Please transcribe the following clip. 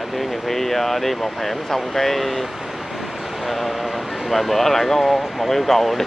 Chứ nhiều khi đi một hẻm xong cái vài bữa lại có một yêu cầu.